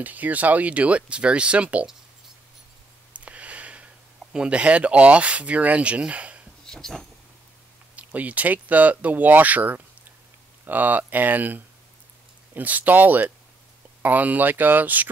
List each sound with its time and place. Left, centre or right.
0.0 s speech: right
3.3 s a sound: right
6.6 s speech: centre
7.9 s speech: right